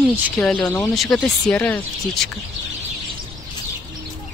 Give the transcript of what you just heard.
Синички, Алена, он еще какая-то серая птичка.